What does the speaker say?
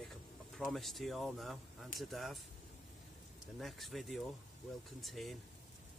Make a promise to you all now, and to Dav, the next video will contain